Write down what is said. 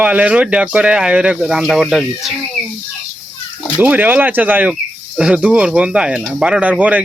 তাহলে রোদ করে আয়রে রান্না বান্না দিচ্ছে। দূরে ওলা আছে, যাই হোক দুপুর পর্যন্ত আয় না, 12টার পরে।